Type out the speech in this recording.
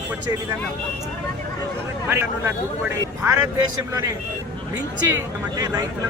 వచ్చే విధంగా మరి టన్నుల దిగుబడి భారతదేశంలోనే మించి అంటే రైతుల.